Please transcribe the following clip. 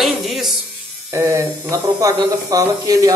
Além disso, na propaganda fala que ele